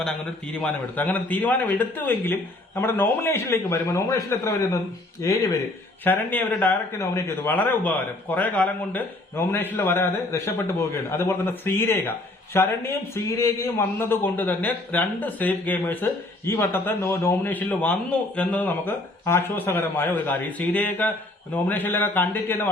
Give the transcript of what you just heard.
അങ്ങനെ ഒരു തീരുമാനമെടുത്തു. അങ്ങനെ തീരുമാനം എടുത്തുവെങ്കിലും നമ്മുടെ നോമിനേഷനിലേക്ക് വരുമ്പോൾ നോമിനേഷനിൽ എത്ര വരുന്നത്? 7 പേര്. ശരണ്യ അവർ ഡയറക്റ്റ് നോമിനേറ്റ് ചെയ്തു. വളരെ ഉപകാരം. കുറെ കാലം കൊണ്ട് നോമിനേഷനിൽ വരാതെ രക്ഷപ്പെട്ടു പോവുകയാണ്. അതുപോലെ തന്നെ ശ്രീരേഖ, ശരണ്യയും ശ്രീരേഖയും വന്നതുകൊണ്ട് തന്നെ 2 സേഫ് ഗെയിമേഴ്സ് ഈ വട്ടത്തെ നോമിനേഷനിൽ വന്നു എന്നത് നമുക്ക് ആശ്വാസകരമായ ഒരു കാര്യം. ഈ ശ്രീരേഖ നോമിനേഷനിലൊക്കെ കണ്ടിട്ട് തന്നെ.